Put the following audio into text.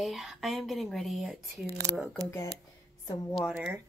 I am getting ready to go get some water.